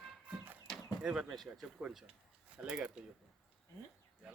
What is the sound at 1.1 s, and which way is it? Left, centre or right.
Speech, centre.